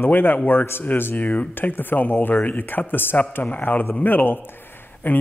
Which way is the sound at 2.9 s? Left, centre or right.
Left.